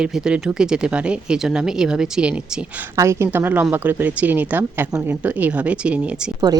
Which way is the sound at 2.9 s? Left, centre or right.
Right.